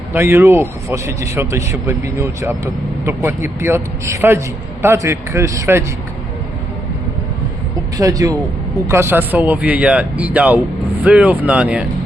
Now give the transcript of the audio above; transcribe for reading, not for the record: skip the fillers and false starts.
No i Ruch w 87 minucie, a dokładnie Piotr Szwedzik, Patryk Szwedzik uprzedził Łukasza Sołowieja i dał wyrównanie.